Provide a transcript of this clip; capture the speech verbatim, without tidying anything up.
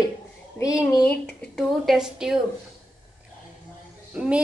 We need two test tubes.